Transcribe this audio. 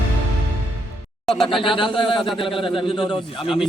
আমি।